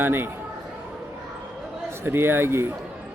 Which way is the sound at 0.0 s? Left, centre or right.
Right.